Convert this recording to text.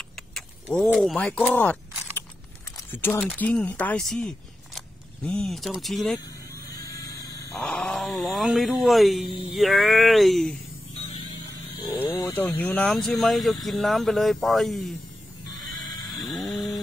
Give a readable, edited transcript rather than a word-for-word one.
โอ้ my god สุดยอดจริงตายสิ นี่เจ้าทีเล็ก อ้าวร้องได้ด้วย เย้ โอ้เจ้าหิวน้ำใช่ไหมเจ้ากินน้ำไปเลยไป